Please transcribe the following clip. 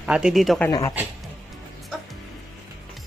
Ate, dito ka na, ate.